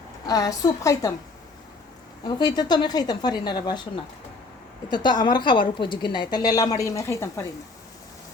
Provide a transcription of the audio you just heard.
Soup খাইতাম। আমি কই, "এটা তো আমি খাইতাম পারি না রে বা সোনা, এটা তো আমার খাওয়ার উপযোগী না, এটা লেলা মারি আমি খাইতাম পারি না।"